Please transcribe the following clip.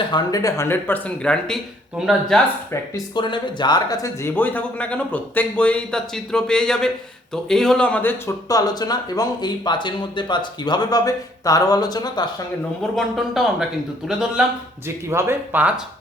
100-এ 100% guarantee. তোমরা just practice করে নেবে, যার কাছে যে বই থাকুক না কেন প্রত্যেক বইয়েই তার চিত্র পেয়ে যাবে। তো এই হলো আমাদের ছোট্ট আলোচনা, এবং এই 5-এর মধ্যে 5 কিভাবে পাবে তারও আলোচনা, তার সঙ্গে নম্বর বন্টনটাও আমরা কিন্তু তুলে ধরলাম যে কিভাবে 5।